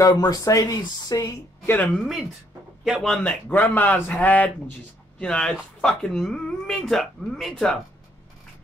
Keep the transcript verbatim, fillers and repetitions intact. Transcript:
Go Mercedes C, get a mint. Get one that grandma's had and she's, you know, it's fucking minter, minter.